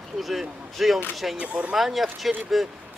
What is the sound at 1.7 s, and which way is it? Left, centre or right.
Speech, centre.